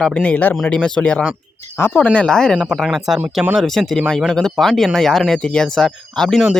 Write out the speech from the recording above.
அப்படின்னு எல்லாரும் முன்னாடியுமே சொல்லிடுறான். அப்போ உடனே லாயர் என்ன பண்ணுறாங்கன்னா, சார் முக்கியமான ஒரு விஷயம் தெரியுமா, இவனுக்கு வந்து பாண்டியன்னா யாருன்னே தெரியாது சார் அப்படின்னு வந்து.